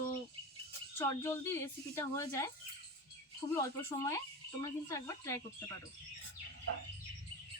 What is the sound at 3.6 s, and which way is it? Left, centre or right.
A woman's voice, centre.